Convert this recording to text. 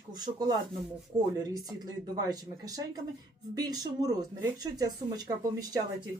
В шоколадному кольорі з світловідбиваючими кишеньками в більшому розмірі. Якщо ця сумочка поміщала тільки